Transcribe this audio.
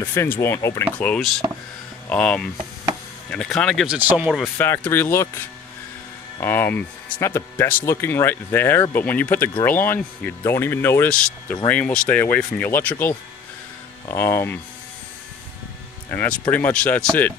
The fins won't open and close. And it kind of gives it somewhat of a factory look. It's not the best looking right there, but when you put the grill on, you don't even notice. The rain will stay away from the electrical. And that's pretty much it.